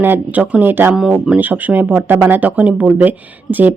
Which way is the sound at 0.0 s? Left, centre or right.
Right.